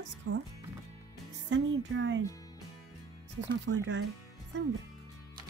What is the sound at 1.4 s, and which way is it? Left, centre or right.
Speech, right.